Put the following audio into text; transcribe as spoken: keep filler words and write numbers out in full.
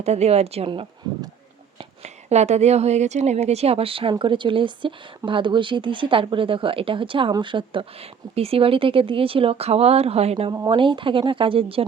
লাতা দেওয়ার জন্য। লাতা দেওয়া হয়ে গেছে, নেমে গেছি, আবার স্নান করে চলে এসেছি, ভাত বসিয়ে দিয়েছি। তারপরে দেখো এটা হচ্ছে আমসত্ত্ব, পিসি বাড়ি থেকে দিয়েছিল, খাওয়া আর হয় না, মনেই থাকে না কাজের জন্য।